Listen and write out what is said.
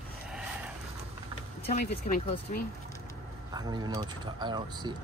Tell me if it's coming close to me. I don't even know what you're talking. I don't see.